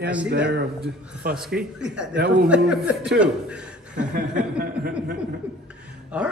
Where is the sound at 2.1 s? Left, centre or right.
Right.